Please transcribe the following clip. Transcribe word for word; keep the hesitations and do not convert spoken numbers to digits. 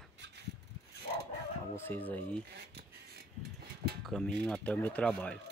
A vocês aí o caminho até o meu trabalho.